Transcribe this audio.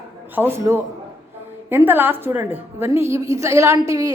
హౌస్లు ఎంత లాస్ చూడండి. ఇవన్నీ ఇలాంటివి.